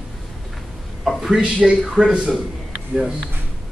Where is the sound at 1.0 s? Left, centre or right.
Centre.